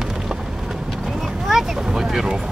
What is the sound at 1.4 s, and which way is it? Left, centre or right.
Vehicle, centre.